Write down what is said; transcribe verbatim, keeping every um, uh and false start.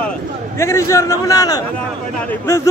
Yékini Junior, namu naa la.